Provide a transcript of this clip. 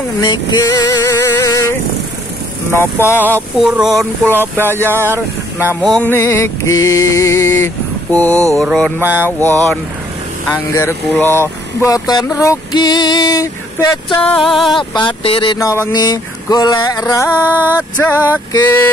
Niki napa purun kula bayar namung niki purun mawon angger kula mboten rugi becak pati rina wengi golek rejeki.